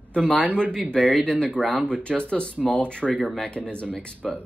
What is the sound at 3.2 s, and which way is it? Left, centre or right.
Speech, centre.